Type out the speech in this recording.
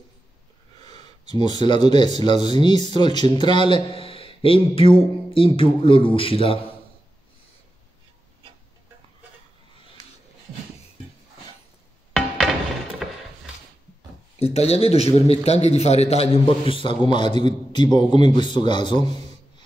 Smusso il lato destro, il lato sinistro, il centrale e in più lo lucida. Il tagliavetro ci permette anche di fare tagli un po' più sagomati, tipo come in questo caso.